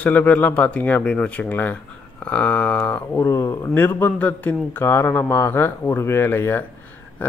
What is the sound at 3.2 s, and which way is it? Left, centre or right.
Speech, left.